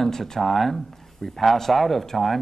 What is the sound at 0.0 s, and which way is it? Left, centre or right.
Speech, centre.